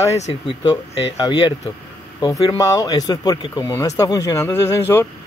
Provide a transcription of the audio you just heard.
Circuito abierto. Confirmado. Esto es porque como no está funcionando ese sensor,